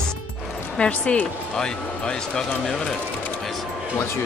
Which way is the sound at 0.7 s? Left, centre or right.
Left.